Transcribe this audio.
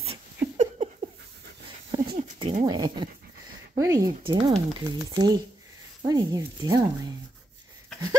What are you doing? What are you doing, Gracie? What are you doing?